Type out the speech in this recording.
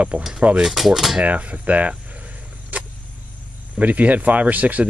Probably a quart and a half, if that. But if you had 5 or 6 of